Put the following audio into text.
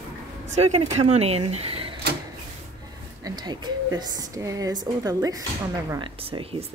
So we're going to come on in and take the stairs or the lift on the right. So here's